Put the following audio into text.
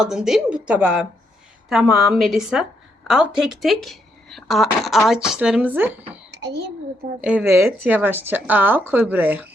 Aldın değil mi bu tabağı? Tamam Melisa. Al tek tek ağaçlarımızı. Evet, yavaşça al, koy buraya.